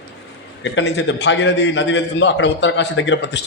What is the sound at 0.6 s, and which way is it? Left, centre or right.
A man's voice, left.